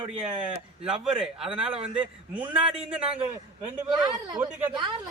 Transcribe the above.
Lover. அதனால வந்து முன்னாடி இருந்து நாங்க ரெண்டு பேரும் ஒட்டுக்க.